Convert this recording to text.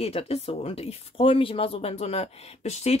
Das ist so. Und ich freue mich immer so, wenn so eine Bestätigung